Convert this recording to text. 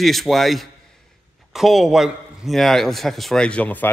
Easiest way, core won't, yeah, it'll take us for ages on the phone.